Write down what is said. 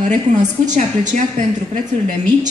Recunoscut și apreciat pentru prețurile mici.